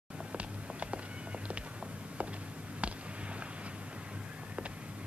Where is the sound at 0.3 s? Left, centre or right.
Right.